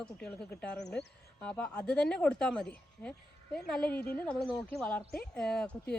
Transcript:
കുട്ടികൾക്ക് കിട്ടാറുണ്ട്. അപ്പോൾ അത് തന്നെ കൊടുത്താൽ മതി. നല്ല രീതിയിൽ നമ്മൾ നോക്കി വളർത്തി കുത്തി.